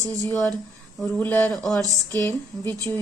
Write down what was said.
This is your ruler or scale which you